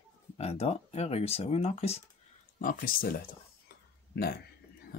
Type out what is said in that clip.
هذا R يساوي ناقص 3. نعم.